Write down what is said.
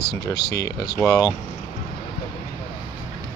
Passenger seat as well.